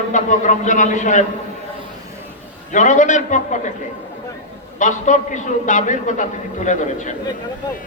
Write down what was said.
অধ্যাপক রমজান আলী সাহেব জনগণের পক্ষ থেকে বাস্তব কিছু দাবির কথা তিনি তুলে ধরেছেন।